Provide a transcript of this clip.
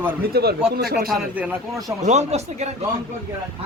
নিতে পারবে, কোনো সমস্যা নেই। প্রত্যেকটা থানের থেকে না, কোনো সমস্যা রং কষ্ট গ্যারান্টি। রং কস গ্যারান্টি।